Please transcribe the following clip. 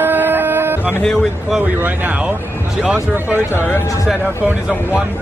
I'm here with Chloe right now. She asked for a photo and she said her phone is on 1.